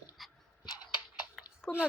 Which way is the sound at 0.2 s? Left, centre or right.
Centre.